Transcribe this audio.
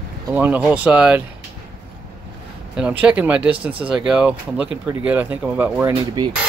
Along the whole side. And I'm checking my distance as I go. I'm looking pretty good. I think I'm about where I need to be.